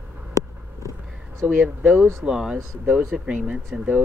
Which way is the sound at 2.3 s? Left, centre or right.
Centre.